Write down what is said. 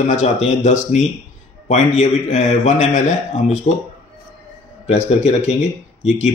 करना चाहते हैं, 10 नहीं पॉइंट, ये भी 1 ml है, हम इसको प्रेस करके रखेंगे। ये की।